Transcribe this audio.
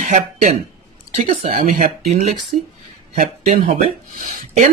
Heptane, ঠিক আছে, আমি হ্যাপটিন লিখছি, হ্যাপটেন হবে। এন।